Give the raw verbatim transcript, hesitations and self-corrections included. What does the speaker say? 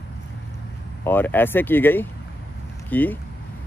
और ऐसे की गई कि।